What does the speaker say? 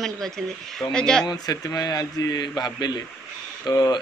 କରିଛନ୍ତି। ତ ମୁଁ ସେଥିପାଇଁ ଆଜି ଭାବିଲି ତ।